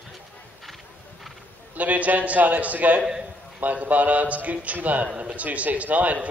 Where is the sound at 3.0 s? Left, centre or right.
Centre.